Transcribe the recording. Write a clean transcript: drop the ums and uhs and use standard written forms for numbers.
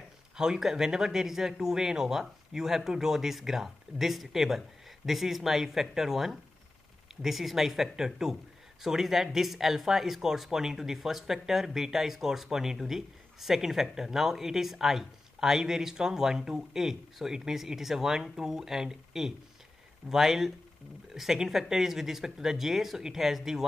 How you can, whenever there is a two-way ANOVA, you have to draw this graph, this table. This is my factor 1, this is my factor 2. So what is that? This alpha is corresponding to the first factor, beta is corresponding to the second factor. Now it is I. I varies from 1 to A. So it means it is a 1, 2 and A. While second factor is with respect to the J, so it has the